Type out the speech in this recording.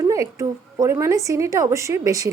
একটু পরিমাণে চিনিটা অবশ্যই বেশি।